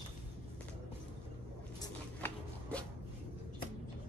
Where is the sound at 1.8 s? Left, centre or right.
Centre.